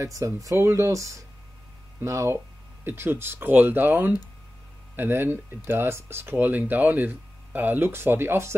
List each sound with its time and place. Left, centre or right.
0.0 s speech: right
2.8 s speech: right